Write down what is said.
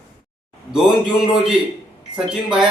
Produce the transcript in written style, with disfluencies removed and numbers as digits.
2 जून रोजी सचिन भाया.